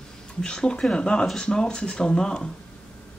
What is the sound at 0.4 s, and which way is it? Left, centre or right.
Speech, centre.